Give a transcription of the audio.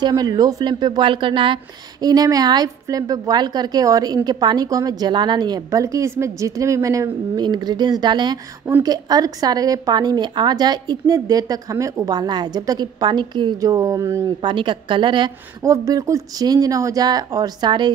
हमें low flame पे boil करना है। इन्हें हमें हाई फ्लेम पे बॉयल करके और इनके पानी को हमें जलाना नहीं है, बल्कि इसमें जितने भी मैंने इंग्रेडिएंट्स डाले हैं उनके अर्क सारे पानी में आ जाए, इतने देर तक हमें उबालना है, जब तक कि पानी का कलर है वो बिल्कुल चेंज ना हो जाए और सारे।